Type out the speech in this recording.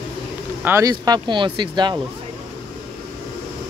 All these popcorn, $6.